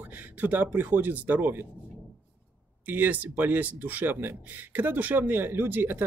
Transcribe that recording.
Туда приходит здоровье. И есть болезнь душевная. Когда душевные люди, это